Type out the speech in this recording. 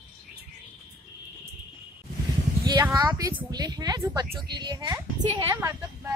ये यहाँ पे झूले हैं जो बच्चों के लिए हैं, अच्छे हैं, मतलब।